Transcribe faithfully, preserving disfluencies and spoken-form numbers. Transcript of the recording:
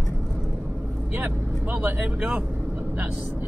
Yeah, well, here we go. That's.